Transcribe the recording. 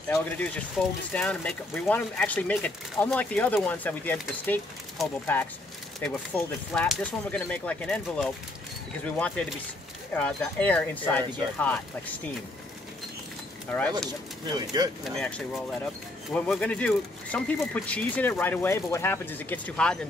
Now what we're going to do is just fold this down and make it. We want to actually make it, unlike the other ones that we did, the steak hobo packs, they were folded flat. This one we're going to make like an envelope because we want there to be the air inside to get hot, like steam. All right. That looks really good. Let me actually roll that up. What we're going to do, some people put cheese in it right away, but what happens is it gets too hot and